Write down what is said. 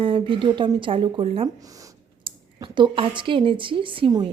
ভিডিওটা আমি চালু করলাম। তো আজকে এনেছি সিমুই।